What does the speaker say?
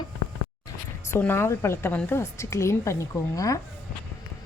So நாவல் பழத்தை வந்து first clean பண்ணிக்கோங்க.